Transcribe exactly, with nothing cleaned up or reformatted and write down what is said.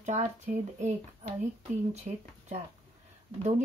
चार छेद एक अधिक तीन छेद चार. दोन्ही.